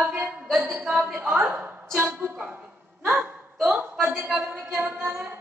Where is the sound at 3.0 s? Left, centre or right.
Right.